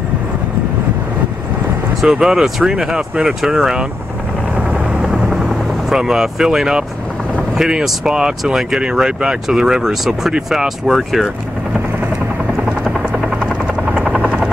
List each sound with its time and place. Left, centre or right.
2.0 s speech: centre
5.0 s helicopter: centre
7.5 s speech: centre
10.9 s speech: centre
13.9 s helicopter: right